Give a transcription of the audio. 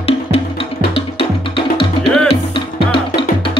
Yes. Ah.